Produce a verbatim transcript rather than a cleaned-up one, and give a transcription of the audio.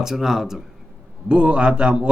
Altına aldım. Bu adam.